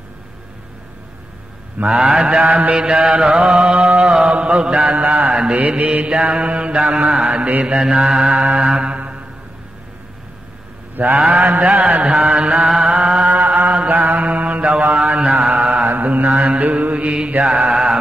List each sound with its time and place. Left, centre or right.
1.9 s mantra: centre
11.0 s mantra: right
12.6 s music: centre
13.3 s mantra: right; by 15.8 s centre
15.8 s mantra: right; by 17.9 s centre